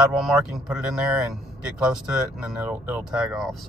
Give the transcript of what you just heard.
Sidewall marking, put it in there and get close to it, and then it'll tag off.